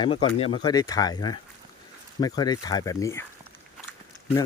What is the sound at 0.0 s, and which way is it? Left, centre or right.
Speech, centre.